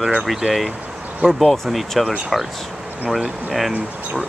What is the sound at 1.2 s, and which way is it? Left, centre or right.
Speech, centre.